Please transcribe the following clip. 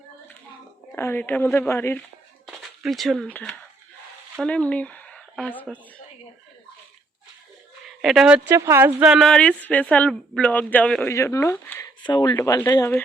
আর এটা আমাদের বাড়ির পিছনটা, মানে এমনি আশপাশ। এটা হচ্ছে 1 জানুয়ারি স্পেশাল ব্লগ যাবে, ওই জন্য সব উল্টো পাল্টা যাবে।